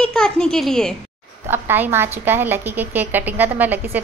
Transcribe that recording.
Cake काटने के लिए। तो अब टाइम आ चुका है लकी के केक कटिंग का। तो मैं लकी से।